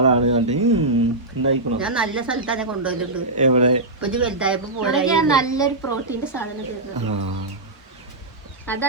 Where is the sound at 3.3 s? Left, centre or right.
Centre.